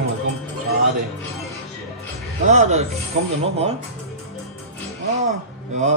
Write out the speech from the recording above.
Komm, schade. Ah, da kommt er nochmal. Ah, ja.